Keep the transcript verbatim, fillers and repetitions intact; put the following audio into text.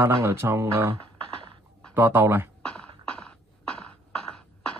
Đang ở trong uh, toa tàu này.